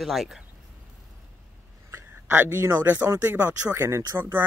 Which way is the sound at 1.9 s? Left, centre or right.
Right.